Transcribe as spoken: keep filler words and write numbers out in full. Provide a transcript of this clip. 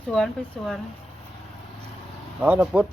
สวนไปสวน อ๋อนะพุทธ.